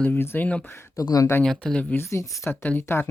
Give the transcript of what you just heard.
Telewizyjną do oglądania telewizji satelitarnej.